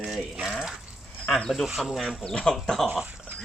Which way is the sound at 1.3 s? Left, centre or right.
Centre.